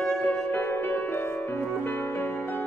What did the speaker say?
(no speech)